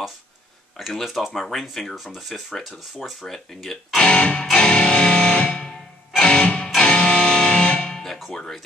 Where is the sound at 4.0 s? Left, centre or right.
Left.